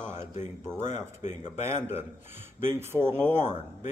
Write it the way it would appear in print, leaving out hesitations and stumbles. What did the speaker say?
Being bereft, being abandoned, being forlorn,